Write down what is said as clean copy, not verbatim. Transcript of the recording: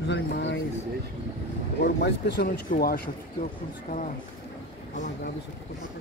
Os animais. Agora o mais impressionante que eu acho aqui que é quando os caras alagavam isso aqui pra botar.